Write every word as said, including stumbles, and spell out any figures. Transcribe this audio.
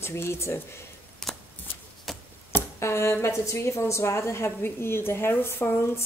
Weten. Uh, met de twee van zwaarden hebben we hier de Hierophant.